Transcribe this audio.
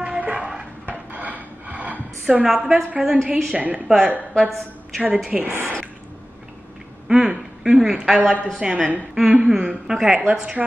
So not the best presentation, but let's try the taste. I like the salmon. Okay, let's try.